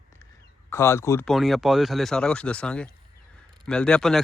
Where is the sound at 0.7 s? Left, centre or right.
Centre.